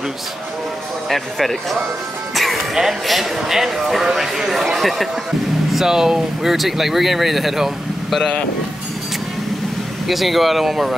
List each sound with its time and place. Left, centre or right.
1.0 s speech: centre
2.3 s music: centre
2.7 s speech: centre
10.0 s speech: centre